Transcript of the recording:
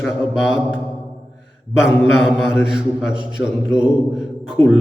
শাহবাদ, বাংলা আমার সুভাষচন্দ্র।